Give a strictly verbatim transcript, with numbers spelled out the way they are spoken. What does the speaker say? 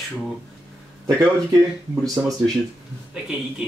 Tak jo, díky, budu se moc těšit. Taky díky.